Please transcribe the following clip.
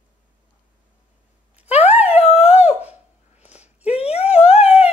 Hello! Do you want